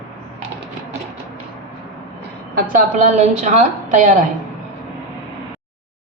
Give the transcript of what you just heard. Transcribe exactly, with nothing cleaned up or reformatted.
आजचा आपला लंच हा तयार आहे.